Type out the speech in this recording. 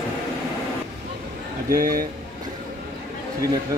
આજે શ્રી નટરાજ.